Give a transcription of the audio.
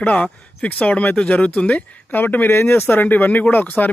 ఇక్కడ ఫిక్స్ అవ్వడం అయితే జరుగుతుంది. కాబట్టి మీరు ఏం చేస్తారంటే ఇవన్నీ కూడా ఒకసారి.